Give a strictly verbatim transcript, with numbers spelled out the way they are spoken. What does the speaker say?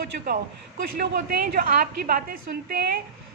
चुका हो। कुछ लोग होते हैं जो आपकी बातें सुनते हैं।